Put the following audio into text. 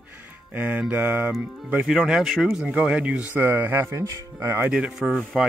And but if you don't have screws, then go ahead and use half inch. I did it for 5